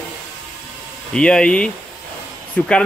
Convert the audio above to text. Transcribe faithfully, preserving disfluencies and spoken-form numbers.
E aí, se o cara